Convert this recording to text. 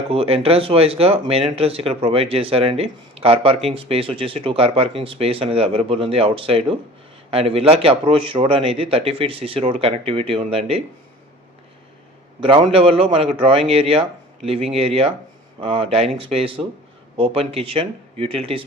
మనకు ఎంట్రన్స్ వైజ్గా main entrance ఇక్కడ ప్రొవైడ్ చేశారండి. Car parking space వచ్చేసి two car parking space అనేది అవైలబుల్ ఉంది out side. And విల్లాకి approach road అనేది 30 feet CC road connectivity ఉందండి. గ్రౌండ్ లెవెల్లో మనకు drawing area, living area, dining space, open kitchen, utility.